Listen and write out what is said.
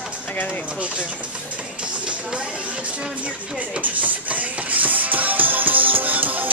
I gotta get closer. John, you're kidding.